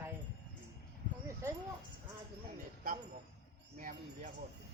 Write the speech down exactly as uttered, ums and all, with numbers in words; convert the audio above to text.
มันมีใส่บ่หากินมัน นี่ตับบอกแม่มึงเลี้ยโคตร